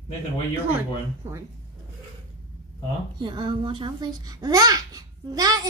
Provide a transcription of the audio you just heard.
Nathan, what year were you born? Hold on. Huh? Yeah, watch out for this. That! That